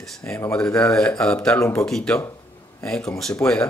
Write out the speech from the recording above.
Vamos a tratar de adaptarlo un poquito, como se pueda.